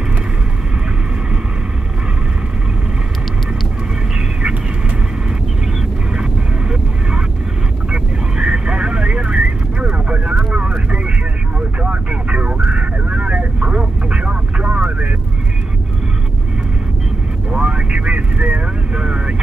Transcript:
But a number of the stations you were talking to, and then that group jumped on and. QSL.